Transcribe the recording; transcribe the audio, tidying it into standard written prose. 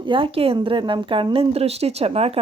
ಯಾಕೆ ಅಂದರೆ ನಮ್ಮ ಕಣ್ಣಿನ ದೃಷ್ಟಿ ಚೆನ್ನಾಗಿ.